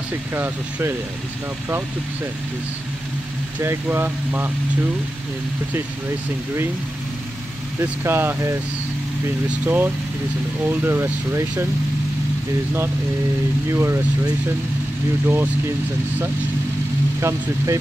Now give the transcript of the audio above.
Classic Cars Australia is now proud to present this Jaguar Mark II in British Racing Green. This car has been restored. It is an older restoration. It is not a newer restoration, new door skins and such. It comes with paper.